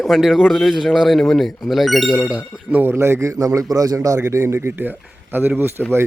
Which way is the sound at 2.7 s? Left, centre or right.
Right.